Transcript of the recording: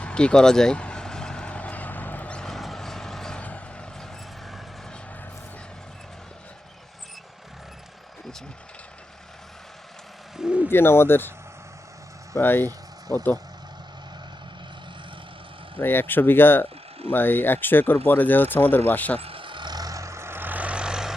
কি করা যায়। যে আমাদের প্রায় কত, প্রায় 100 বিঘা বা 100 একর পরে যে হচ্ছে আমাদের বাসা।